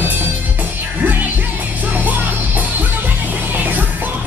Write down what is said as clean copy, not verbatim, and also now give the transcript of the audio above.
Renegades of funk! We're the renegades of funk!